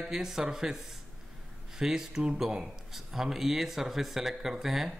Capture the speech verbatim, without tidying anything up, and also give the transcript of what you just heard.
के surface face to डोम, हम ये सरफेस सेलेक्ट करते हैं।